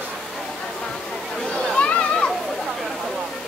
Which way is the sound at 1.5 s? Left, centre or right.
Left.